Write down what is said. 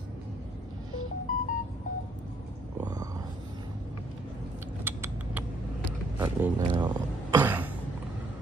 Wow. Let me now.